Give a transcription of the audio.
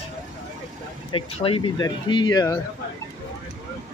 Claiming that he